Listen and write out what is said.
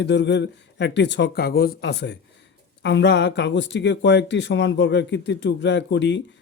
দৈর্ঘ্যের একটি ছক কাগজ আছে। আমরা কাগজটিকে কয়েকটি সমান বর্গাকৃতির টুকরা করি।